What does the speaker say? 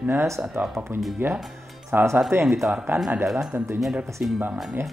Fitness atau apapun juga, salah satu yang ditawarkan adalah tentunya adalah keseimbangan ya.